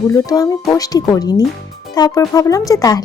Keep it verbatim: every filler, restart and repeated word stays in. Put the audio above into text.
তো আমি পোস্টই করিনি। তারপর ভাবলাম যে তাহলে।